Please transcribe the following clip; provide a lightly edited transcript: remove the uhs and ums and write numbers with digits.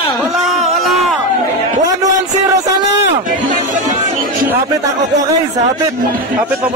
Wala, wala. 110 sana. Hapit ako ko guys, hapit. Hapit.